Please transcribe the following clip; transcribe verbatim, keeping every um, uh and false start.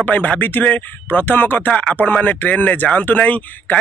ପାଇଁ ଭାବିଥିବେ, ପ୍ରଥମ କଥା, ଆପଣମାନେ ଟ୍ରେନରେ ଯାଆନ୍ତୁ ନାହିଁ।